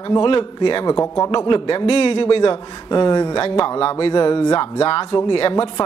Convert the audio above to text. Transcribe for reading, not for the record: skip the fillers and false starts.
Em nỗ lực thì em phải có động lực để em đi chứ. Bây giờ anh bảo là bây giờ giảm giá xuống thì em mất phần.